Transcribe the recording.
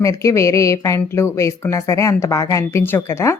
మీదకి వేరే ఏ ప్యాంట్లు వేసుకున్నా సరే అంత బాగా అనిపించవు కదా.